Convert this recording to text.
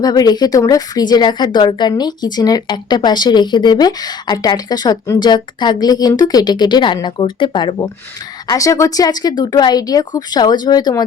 এভাবে রেখে তোমরা ফ্রিজে রাখার দরকার নেই, কিচেনের একটা পাশে রেখে দেবে। আর টাটকা সজা থাকলে কিন্তু কেটে কেটে রান্না করতে পারবো। আশা করছি আজকে দুটো আইডিয়া খুব সহজভাবে তোমাদের।